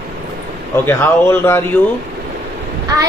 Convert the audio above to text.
Okay, how old are you? I